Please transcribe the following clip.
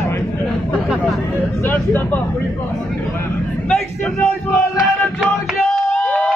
Sir, step up. Where you from? Make some noise for Atlanta, Georgia!